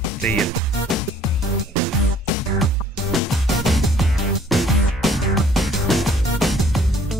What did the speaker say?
See ya.